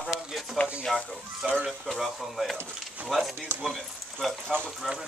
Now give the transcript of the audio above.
Avraham, Yitzchak, and Yaakov, Sarah, Rivka, Rachel, and Leah. Bless these women who have come with reverent.